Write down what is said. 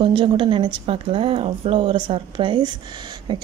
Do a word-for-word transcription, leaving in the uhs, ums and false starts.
கொஞ்சம் கூட நினச்சி பார்க்கல, அவ்வளோ ஒரு சர்ப்ரைஸ்.